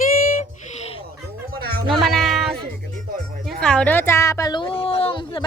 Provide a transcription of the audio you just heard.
หนูมะนาว กินข้าวเด้อจ้าป้าลุง.